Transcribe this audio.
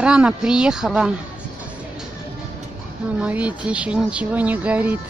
Рано приехала. Но, видите, еще ничего не горит.